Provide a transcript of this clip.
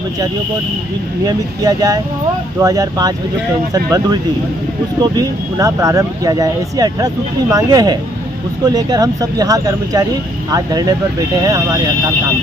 कर्मचारियों को नियमित किया जाए, 2005 में जो पेंशन बंद हुई थी उसको भी पुनः प्रारंभ किया जाए। ऐसी 18 सूत्री मांगे हैं, उसको लेकर हम सब यहाँ कर्मचारी आज धरने पर बैठे हैं। हमारे हड़ताल काम।